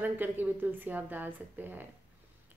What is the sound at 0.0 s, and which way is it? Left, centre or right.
Speech, right.